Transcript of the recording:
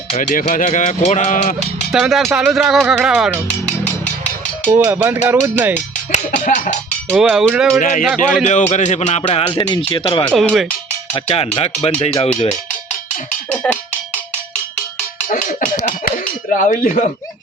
હવે દેખો છો કે હવે કોણ. તમે તાર ચાલુ જ રાખો ખખડાવવાનું. ઓવે, બંધ કરવું જ નહીં. ઓવે, ઉડે ઉડે. એ બેવું બેવું કરે છે, પણ આપણે હાલ છે ને એને છેતરવા છે. ઓવે. અચાનક બંધ થઈ જવું જોઈએ. રાહુલ.